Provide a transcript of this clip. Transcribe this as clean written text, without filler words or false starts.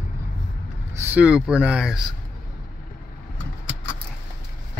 Super nice.